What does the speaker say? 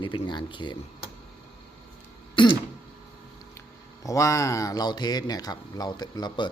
นี่เป็นงานเคม เพราะว่าเรา test เนี่ยครับเราเปิด